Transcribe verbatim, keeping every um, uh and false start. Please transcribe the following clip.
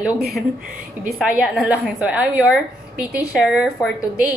Bisaya na lang. So I'm your P T sharer for today.